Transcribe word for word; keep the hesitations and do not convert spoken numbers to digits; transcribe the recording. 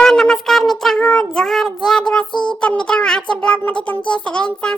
नमस्कार मित्रांनो, जोहार, जय आदिवासी. तर मित्रांनो, आजच्या ब्लॉग मध्ये तुमचे सगळ्यांचा.